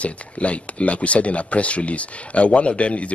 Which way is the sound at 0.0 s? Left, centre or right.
Left.